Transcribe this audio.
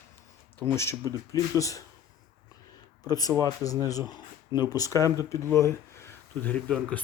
Тому що буде плінтус працювати знизу. Не опускаємо до підлоги. Тут грібенка.